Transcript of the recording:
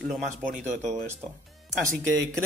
Lo más bonito de todo esto. Así que creo